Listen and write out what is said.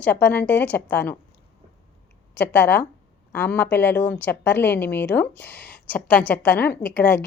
చెప్పనంటేనే చెప్తాను. చెప్తారా? అమ్మ పిల్లలు చెప్పర్లేండి మీరు. చెప్తాను. ఇక్కడ.